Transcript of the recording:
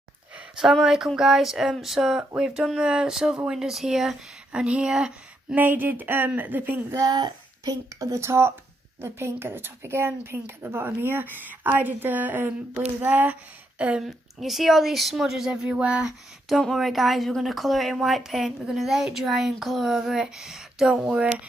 Assalamu alaikum guys. So we've done the silver windows here and here. May did the pink there, pink at the top, the pink at the top again, pink at the bottom here. I did the blue there. You see all these smudges everywhere. Don't worry guys, we're going to colour it in white paint. We're going to let it dry and colour over it. Don't worry.